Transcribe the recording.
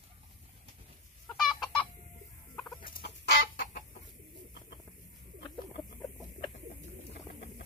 (no speech)